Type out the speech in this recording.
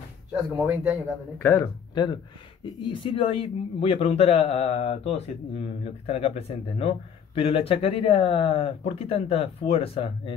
Yo hace como 20 años que ando en esto. Claro, claro. Y Silvio, ahí voy a preguntar a todos los que están acá presentes, ¿no? Pero la chacarera, ¿por qué tanta fuerza?